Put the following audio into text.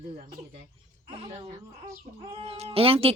เหลืองอยู่ได้ อิหยังติด